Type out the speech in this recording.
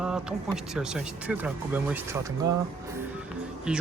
통풍 시트, 열선 시트 들어갔고 메모리 시트라든가.